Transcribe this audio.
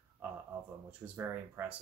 of them, which was very impressive.